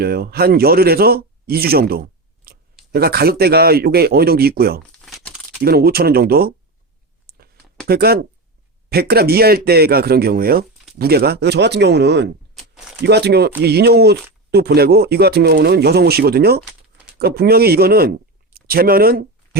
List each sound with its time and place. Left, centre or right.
0.0 s speech: right
5.0 s crumpling: centre
5.6 s speech: right
7.9 s speech: right